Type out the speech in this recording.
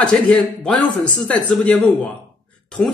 前天，网友粉丝在直播间问我，同。